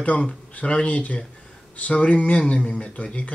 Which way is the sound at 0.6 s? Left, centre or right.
Left.